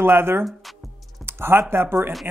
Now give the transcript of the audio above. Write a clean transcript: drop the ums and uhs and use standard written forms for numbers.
Leather, hot pepper, and